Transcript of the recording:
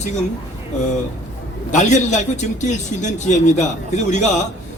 지금 날개를 달고 지금 뛸 수 있는 기회입니다. 그래서 우리가